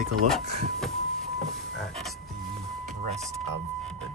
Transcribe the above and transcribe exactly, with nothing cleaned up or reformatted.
Take a look at the rest of the